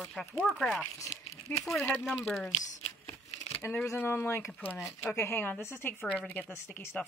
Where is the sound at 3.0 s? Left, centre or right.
Left.